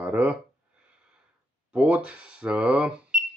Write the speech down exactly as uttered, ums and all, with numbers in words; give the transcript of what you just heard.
Pot să